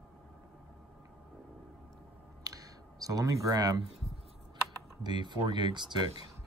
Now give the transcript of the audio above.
So let me grab the 4 gig stick.